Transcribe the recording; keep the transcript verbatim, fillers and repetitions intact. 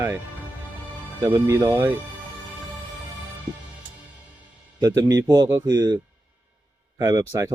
แต่มันมีน้อย แต่จะมีพวกก็คือ ถ่ายแบบสาย